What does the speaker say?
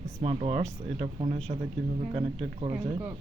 Smart watch, এটা ফোনের সাথে কিভাবে কানেক্টেড করা যায়।